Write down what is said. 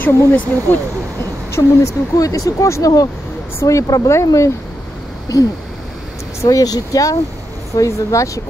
Чому не спілкуєтесь? У кожного свої проблеми, своє життя, свої задачі.